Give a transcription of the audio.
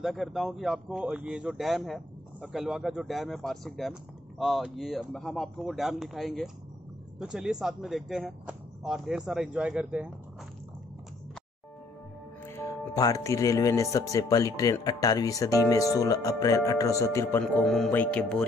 वादा करता हूँ कि आपको ये जो डैम है, कलवा का जो डैम है, पारसिक डैम, ये हम आपको वो डैम दिखाएंगे। तो चलिए साथ में देखते हैं और ढेर सारा एंजॉय करते हैं। भारतीय रेलवे ने सबसे पहली ट्रेन 18वीं सदी में 16 अप्रैल 1853 को मुंबई के बोरी।